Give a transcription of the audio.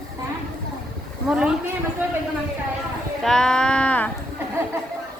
หมดเลย แม่มาช่วยเป็นกำลังใจค่ะ จ้า